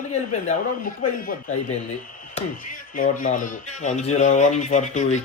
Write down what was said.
వెళ్ళిపోయింది. ఎవడోడు ముక్కు పగిలిపోతుంది. అయిపోయింది. 104, 101 for 2.